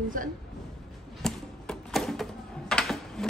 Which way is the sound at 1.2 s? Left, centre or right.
Centre.